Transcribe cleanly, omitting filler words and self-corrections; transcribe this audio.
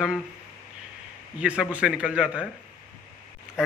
हम ये सब उससे निकल जाता है।